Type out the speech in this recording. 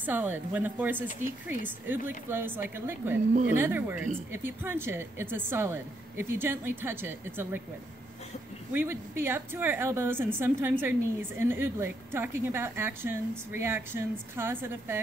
Solid. When the force is decreased, Oobleck flows like a liquid. In other words, if you punch it, it's a solid. If you gently touch it, it's a liquid. We would be up to our elbows and sometimes our knees in Oobleck, talking about actions, reactions, cause and effect.